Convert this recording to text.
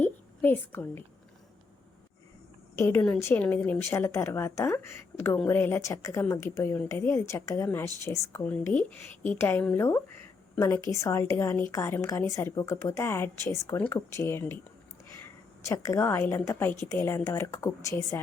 వేసుకోండి. 7 నుంచి 8 నిమిషాల తర్వాత గోంగూర ఇలా చక్కగా మగ్గిపోయి ఉంటుంది. అది చక్కగా మ్యాష్ చేసుకోండి. ఈ టైంలో మనకి సాల్ట్ కానీ కారం కానీ సరిపోకపోతే యాడ్ చేసుకొని కుక్ చేయండి. చక్కగా ఆయిల్ అంతా పైకి తేలేంత వరకు కుక్ చేశాక.